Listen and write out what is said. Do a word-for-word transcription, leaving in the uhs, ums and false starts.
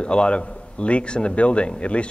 A lot of leaks in the building, at least.